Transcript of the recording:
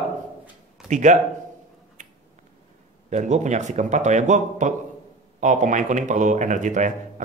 3. Dan gue punya aksi keempat toh ya. Oh, pemain kuning perlu energi toh ya.